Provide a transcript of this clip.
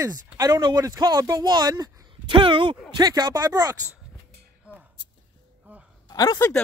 I don't know what it's called, but 1, 2, kick out by Brooks. I don't think that